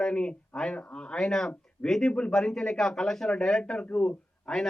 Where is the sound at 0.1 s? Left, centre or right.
Left.